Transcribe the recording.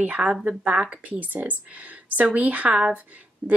We have the back pieces. So we have